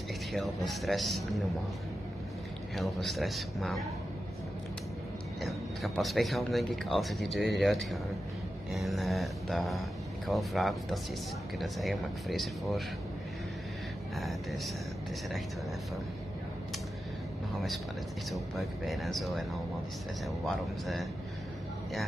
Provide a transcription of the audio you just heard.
Echt heel veel stress, niet normaal. Heel veel stress, maar ja, het gaat pas weggaan denk ik als ik die deur eruit ga. En ik ga wel vragen of dat ze iets kunnen zeggen, maar ik vrees ervoor. Het is er echt wel even nogal spannend. Echt zo buikpijn en zo en allemaal die stress en waarom ze, ja.